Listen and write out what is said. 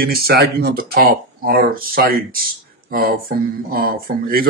Any sagging on the top or sides from either.